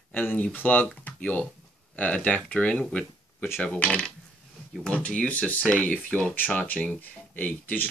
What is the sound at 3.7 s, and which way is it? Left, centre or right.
Speech, left.